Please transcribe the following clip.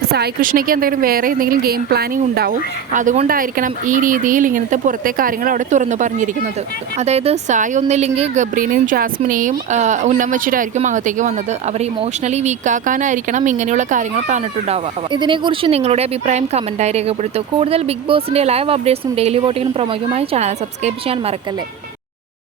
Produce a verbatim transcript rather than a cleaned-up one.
സായി കൃഷ്ണയ്ക്ക് എന്തെങ്കിലും വേറെ എന്തെങ്കിലും ഗെയിം പ്ലാനിങ് ഉണ്ടാവും. അതുകൊണ്ടായിരിക്കണം ഈ രീതിയിൽ ഇങ്ങനത്തെ പുറത്തെ കാര്യങ്ങൾ അവിടെ തുറന്നു പറഞ്ഞിരിക്കുന്നത്. അതായത് സായി ഒന്നില്ലെങ്കിൽ ഗബ്രീനെയും ജാസ്മിനെയും ഉന്നം വെച്ചിട്ടായിരിക്കും അകത്തേക്ക് വന്നത്. അവർ ഇമോഷണലി വീക്കാക്കാനായിരിക്കണം ഇങ്ങനെയുള്ള കാര്യങ്ങൾ പറഞ്ഞിട്ടുണ്ടാവുക. ഇതിനെക്കുറിച്ച് നിങ്ങളുടെ അഭിപ്രായം കമൻറ്റായി രേഖപ്പെടുത്തൂ. കൂടുതൽ ബിഗ് ബോസിന്റെ ലൈവ് അപ്ഡേറ്റ്സും ഡെയിലി വോട്ടിങ്ങും പ്രൊമോയുമായി ചാനൽ സബ്സ്ക്രൈബ് ചെയ്യാൻ മറക്കല്ലേ.